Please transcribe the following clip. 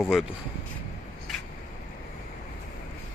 Виду.